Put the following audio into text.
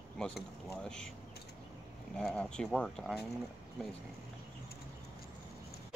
most of the blush. And that actually worked. I'm amazing.